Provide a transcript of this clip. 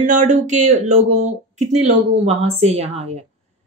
तमिलनाडु के लोगों, कितने लोगों वहां से यहाँ आए?